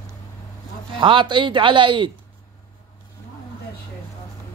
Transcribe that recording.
حاط ايد على ايد. ما عنده شيء.